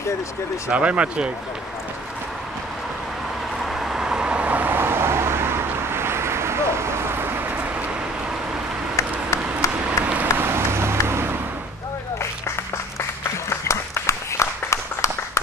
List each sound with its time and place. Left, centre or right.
0.7 s speech: right
3.6 s vehicle: centre; by 4.7 s right
4.7 s vehicle: right
8.9 s a sound: left
9.8 s vehicle: right
10.3 s vehicle: right
13.5 s a sound: left